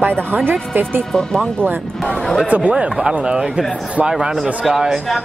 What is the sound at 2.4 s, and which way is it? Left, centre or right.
Speech, right.